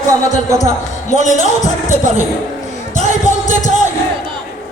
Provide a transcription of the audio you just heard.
আমাদের কথা মনে নাও থাকতে পারে। তাই বলতে চাই।